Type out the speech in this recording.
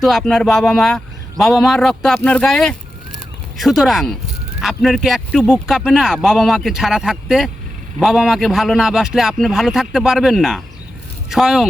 আপনার বাবা মার রক্ত আপনার গায়ে। সুতরাং আপনার কি একটু বুক কাঁপে না বাবা মাকে ছাড়া থাকতে? বাবা মাকে ভালো না বাসলে আপনি ভালো থাকতে পারবেন না। স্বয়ং।